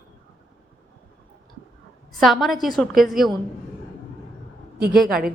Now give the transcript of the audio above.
सामानाची सुटकेस घेऊन तिघे गाडीत.